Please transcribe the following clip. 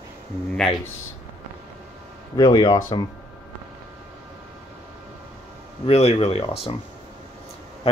Nice. Really awesome. Really, really awesome. I